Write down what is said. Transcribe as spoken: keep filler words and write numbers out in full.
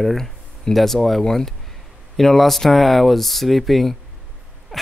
And that's all I want. You know, last time I was sleeping.